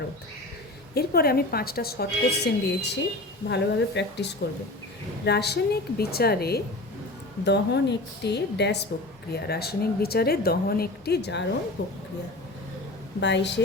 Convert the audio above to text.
এরপরে আমি 5টা শর্ট কোশ্চেন দিয়েছি, ভালোভাবে প্র্যাকটিস করবে। রাসায়নিক বিচারে দহন একটি ড্যাশ প্রক্রিয়া। রাসায়নিক বিচারে দহন একটি জারণ প্রক্রিয়া। 22-এ।